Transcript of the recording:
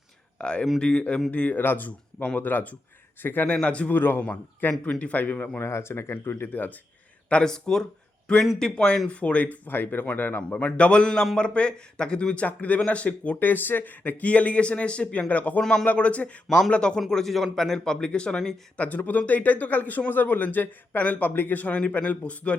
MD Raju, Mohammad Raju. সেখানে Najibur Rahman can 25-এ মনে হয় আছে না ক্যান 20-তে আছে, তার স্কোর 20.485, এরকম একটা নাম্বার, মানে ডাবল নাম্বার পেয়ে তাকে তুমি চাকরি দেবে না। সে কোর্টে এসছে না কী অ্যালিগেশনে এসছে, প্রিয়াঙ্কারা কখন মামলা করেছে? মামলা তখন করেছে যখন প্যানেল পাবলিকেশন হয়নি। তার জন্য প্রথম তো এইটাই তো কালকে সৌম্য স্যার বললেন যে প্যানেল পাবলিকেশন হয়নি, প্যানেল প্রস্তুত হয়নি।